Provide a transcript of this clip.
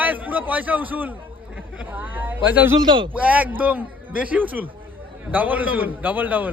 পুরো পয়সা উসুল, পয়সা উসুল তো একদম বেশি উসুল, ডাবল উসুল, ডাবল ডাবল।